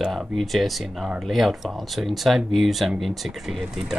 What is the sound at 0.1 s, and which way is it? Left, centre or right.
Speech, centre.